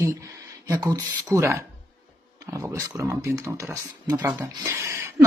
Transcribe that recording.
Jaką skórę. Ale w ogóle skórę mam piękną teraz, naprawdę. No.